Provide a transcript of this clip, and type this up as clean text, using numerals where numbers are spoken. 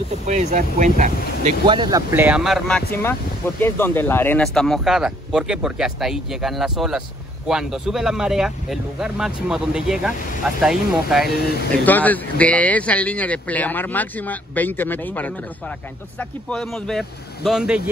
Tú te puedes dar cuenta de cuál es la pleamar máxima, porque es donde la arena está mojada. ¿Por qué? Porque hasta ahí llegan las olas. Cuando sube la marea, el lugar máximo a donde llega, hasta ahí moja el Entonces, mar. De esa línea de pleamar máxima, 20 metros para atrás. Metros para acá. Entonces, aquí podemos ver dónde